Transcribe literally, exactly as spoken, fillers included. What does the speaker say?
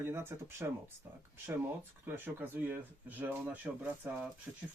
Alienacja to przemoc, tak? Przemoc, która się okazuje, że ona się obraca przeciwko.